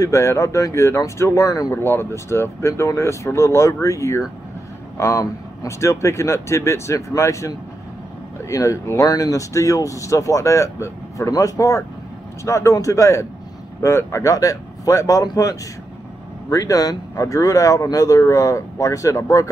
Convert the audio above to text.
Bad. I've done good. I'm still learning with a lot of this stuff. Been doing this for a little over a year. I'm still picking up tidbits of information, you know, learning the steels and stuff like that. But for the most part, it's not doing too bad. But I got that flat bottom punch redone. I drew it out another, like I said, I broke